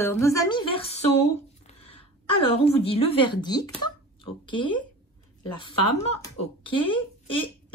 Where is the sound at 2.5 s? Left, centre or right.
Centre.